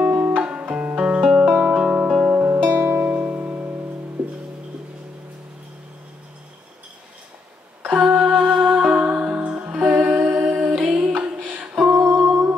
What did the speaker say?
가을이.